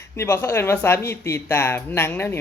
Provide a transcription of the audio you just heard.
นี่บ่เขาเอิ้นว่าสามีตีตรา หนังแนวนี้